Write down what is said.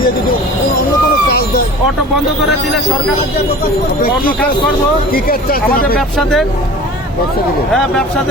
অন্য কোনো কাজ দেয়? অটো বন্ধ করে দিলে সরকার অন্য কাজ করবো। কি কাজ চাচ্ছেন? আমাদের ব্যবসাদের। ব্যবসা দিবে? হ্যাঁ, ব্যবসাদের।